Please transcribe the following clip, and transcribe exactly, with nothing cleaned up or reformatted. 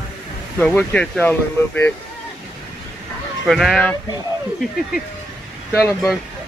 So we'll catch y'all in a little bit. For now, tell them, Boo.